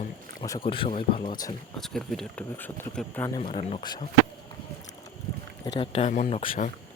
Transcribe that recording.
আশা করি সবাই ভালো আছেন। আজকের ভিডিওর টপিক শত্রুকে প্রাণে মারার নকশা। এটা একটা এমন নকশা।